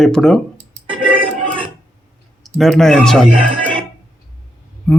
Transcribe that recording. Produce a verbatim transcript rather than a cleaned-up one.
ఇప్పుడు నిర్ణయించాలి.